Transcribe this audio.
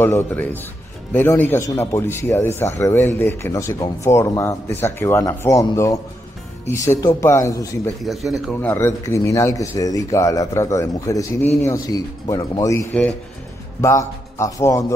Solo 3. Verónica es una policía de esas rebeldes que no se conforma, de esas que van a fondo, y se topa en sus investigaciones con una red criminal que se dedica a la trata de mujeres y niños y, bueno, como dije, va a fondo.